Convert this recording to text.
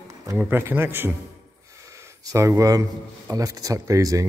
And we're back in action. So I'll have to tuck these in.